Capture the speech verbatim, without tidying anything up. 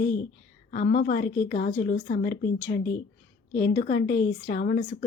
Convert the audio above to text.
అమ్మవారికి గాజులు సమర్పించండి. ఎందుకంటే ఈ శ్రావణ శుక్ర.